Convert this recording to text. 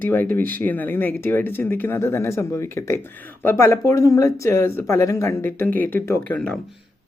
നെഗറ്റീവായിട്ട് വിഷ് ചെയ്യുന്ന അല്ലെങ്കിൽ നെഗറ്റീവായിട്ട് ചിന്തിക്കുന്നത് തന്നെ സംഭവിക്കട്ടെ. അപ്പോൾ പലപ്പോഴും നമ്മൾ പലരും കണ്ടിട്ടും കേട്ടിട്ടും ഒക്കെ ഉണ്ടാവും.